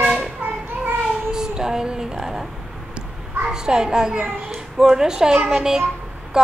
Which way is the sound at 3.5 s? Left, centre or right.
Centre.